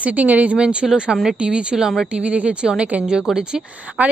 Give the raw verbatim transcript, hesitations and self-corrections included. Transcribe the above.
Sitting arrangement ছিল, সামনে TV ছিল, আমরা টিভি দেখেছি, অনেক এনজয় করেছি। আর।